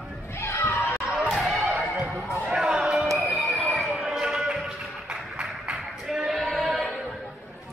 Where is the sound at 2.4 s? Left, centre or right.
Centre.